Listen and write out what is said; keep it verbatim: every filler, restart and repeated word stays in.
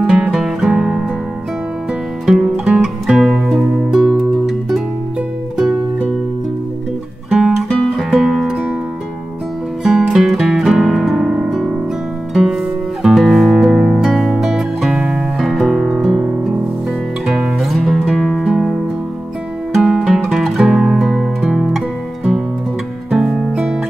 (no speech)